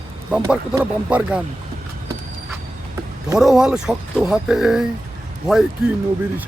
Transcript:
Bumper কথা না, bumper গান। ধরো হাল শক্ত হাতে, ভয় কি নবীর।